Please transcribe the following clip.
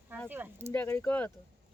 ગુંડાગીરી કરો તો.